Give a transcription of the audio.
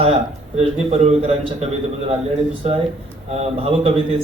छाया रजनी परुळेकरांच्या कवितेमधून आली आणि दुसरा एक भावकवितेचा.